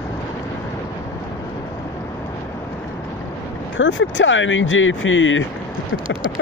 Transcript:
Perfect timing, JP.